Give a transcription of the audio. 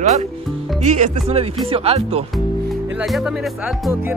Y este es un edificio alto. El allá también es alto, tiene